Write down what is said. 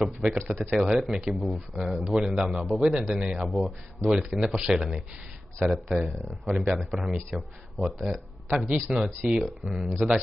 Щоб використати цей алгоритм, який був доволі недавно або винайдений, або доволі таки непоширений серед олімпіадних програмістів. От. Так, дійсно, ці задачі.